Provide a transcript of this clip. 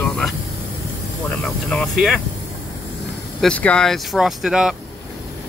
All the water melting off here. This guy's frosted up.